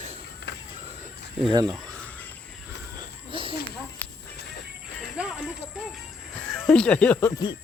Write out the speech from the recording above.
Yan o. Wala, ano ba to? Kayo.